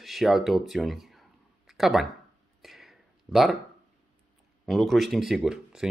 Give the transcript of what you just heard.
Și alte opțiuni ca bani. Dar un lucru știm sigur, sunt